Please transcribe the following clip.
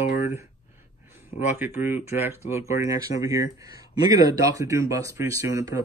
Lord, Rocket Groot, Drax, the little Guardian action over here. I'm gonna get a Doctor Doom bust pretty soon and put up.